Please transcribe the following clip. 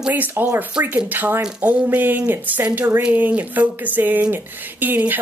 Waste all our freaking time oming and centering and focusing and eating